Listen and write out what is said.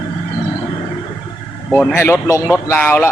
บ่นให้ลดลงลดราวแล้ว